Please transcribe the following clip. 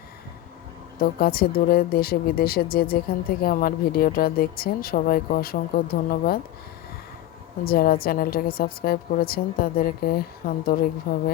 তো কাছে দূরে দেশে বিদেশে যে যেখান থেকে আমার ভিডিওটা দেখছেন সবাইকে অসংখ্য ধন্যবাদ। যারা চ্যানেলটাকে সাবস্ক্রাইব করেছেন তাদেরকে আন্তরিকভাবে।